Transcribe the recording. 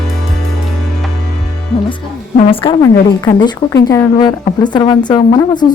नमस्कार नमस्कार मंडळी, खानदेश कुकिंग चॅनलवर आपलं सर्वांचं मनापासून.